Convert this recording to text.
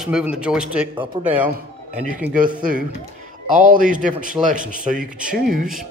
Moving the joystick up or down, and you can go through all these different selections. So you can choose.